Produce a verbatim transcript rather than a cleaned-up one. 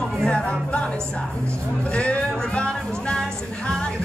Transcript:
Of them had on body socks. But everybody was nice and high.